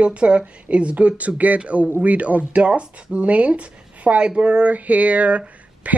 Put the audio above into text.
Filter is good to get rid of dust, lint, fiber, hair,